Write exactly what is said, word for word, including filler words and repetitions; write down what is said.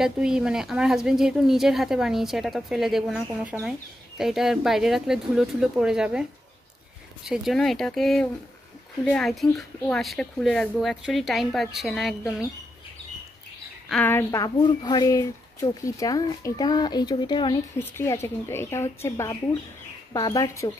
তুই মানে আমার হাজব্যান্ড যেহেতু নিজের হাতে বানিয়েছে, এটা তো ফেলে দেবো না কোনো সময়, তো এটা বাইরে রাখলে ধুলো ঠুলো পড়ে যাবে, সেজন্য এটাকে খুলে I think ও আসলে খুলে রাখবো। ও অ্যাকচুয়ালি টাইম পাচ্ছে না একদমই। আর বাবুর ঘরের চৌকিটা, এটা এই চৌকিটার অনেক হিস্ট্রি আছে কিন্তু, এটা হচ্ছে বাবুর বাবার চৌকি।